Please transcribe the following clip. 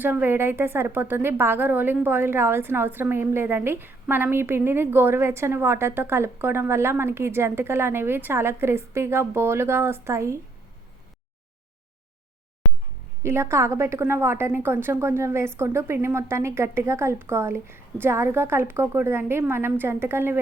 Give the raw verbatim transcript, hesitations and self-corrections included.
వేడైతే సరిపోతుంది. బాగా rolling boil రావాల్సిన అవసరం ఏం లేదండి. మనం ఈ పిండిని గోరువెచ్చని వాటర్తో కలుపుకోవడం వల్ల మనకి ఈ జంతికలు అనేవి చాలా క్రిస్పీగా బోలుగా వస్తాయి. ఇలా కాగబెట్టుకున్న వాటర్ని కొంచెం కొంచెం వేసుకుంటూ పిండి మొత్తాన్ని గట్టిగా కలుపుకోవాలి. జారుగా కలుపుకోకూడదండి. మనం జంతికల్ని.